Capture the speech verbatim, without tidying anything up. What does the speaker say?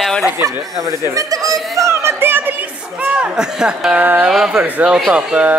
Jeg var litt ivrig. Jeg var litt ivrig. Men det var jo faen meg det jeg hadde lyst på! Eh, hvordan føles det å tape?